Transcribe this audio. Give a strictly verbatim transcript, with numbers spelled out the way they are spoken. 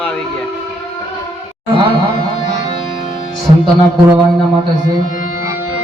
આવી ગયા. સંતના પુરાવા એના માટે છે.